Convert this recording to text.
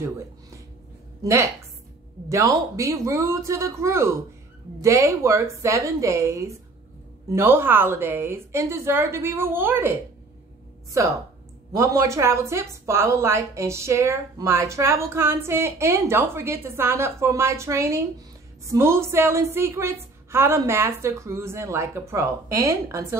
Do it. Next, don't be rude to the crew. They work 7 days, no holidays, and deserve to be rewarded. So, want more travel tips? Follow, like, and share my travel content. And don't forget to sign up for my training, Smooth Sailing Secrets, How to Master Cruising Like a Pro. And until